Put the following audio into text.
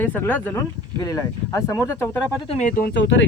हे सगळं जळून गेलेलं आहे. हा समोरचा चौथरा पाहता तुम्ही, हे दोन चौथरे.